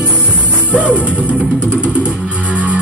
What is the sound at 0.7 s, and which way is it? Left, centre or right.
Music, right.